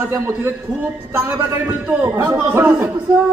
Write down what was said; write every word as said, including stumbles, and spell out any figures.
त्या मथुरेत खूप चांगल्या प्रकारे मिळतो. हा, असं, असं, कसं?